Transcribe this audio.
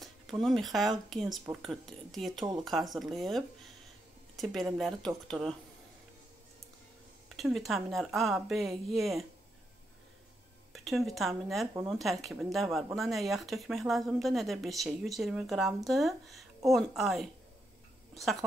Bunu Mixail Ginsburg diyetoloq hazırlayıb, tibb elmləri doktoru. Bütün vitaminlər A, B, E, bütün vitaminlər bunun tərkibində var. Buna nə yağ tökmək lazımdır, nə də bir şey. 120 qramdır. 10 ay.